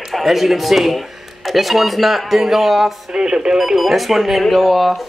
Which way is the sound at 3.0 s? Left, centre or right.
Right.